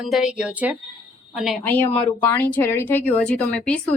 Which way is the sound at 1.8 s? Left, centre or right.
Centre.